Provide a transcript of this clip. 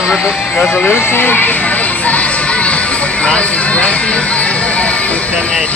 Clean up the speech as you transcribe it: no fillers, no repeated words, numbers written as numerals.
Resolution 1920 to 1080.